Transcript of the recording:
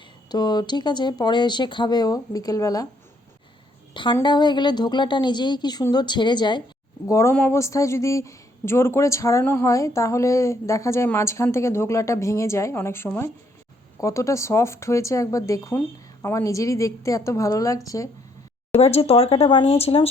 তো ঠিক আছে, পরে এসে খাবে ও বিকেলবেলা। ঠান্ডা হয়ে গেলে ধোকলাটা নিজেই কি সুন্দর ছেড়ে যায়। গরম অবস্থায় যদি জোর করে ছাড়ানো হয় তাহলে দেখা যায় মাঝখান থেকে ধোকলাটা ভেঙে যায় অনেক সময়। কতটা সফট হয়েছে একবার দেখুন, আমার নিজেরই দেখতে এত ভালো লাগছে। এবার যে তরকাটা বানিয়েছিলাম।